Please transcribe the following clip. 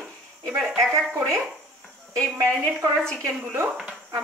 এবার এক এক করে এই ম্যারিনেট করা চিকেনগুলো।